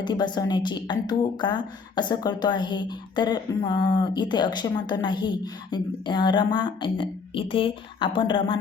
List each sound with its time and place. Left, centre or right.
0.0 s a woman's voice: centre